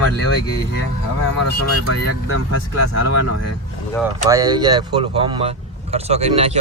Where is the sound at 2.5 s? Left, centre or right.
Left.